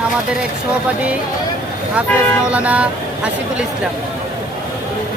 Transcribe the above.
আমাদের এক সহপাঠী হাফেজ মাওলানা হাসিবুল ইসলাম।